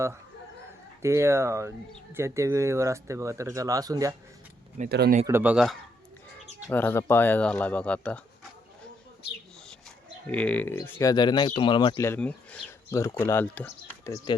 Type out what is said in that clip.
ते ज्या त्या वेळेवर असते बघा. तर चला, असून द्या मित्रांनो. इकडं बघा, घराचा पाया झाला बघा आता. हे शेजारी नाही तुम्हाला म्हटलेलं मी, घरकुल आलतं तर त्या.